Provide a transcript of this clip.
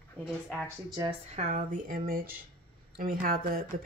It is actually just how the image, I mean how the